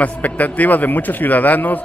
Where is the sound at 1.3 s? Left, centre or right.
Left.